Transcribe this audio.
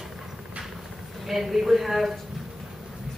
And we would have.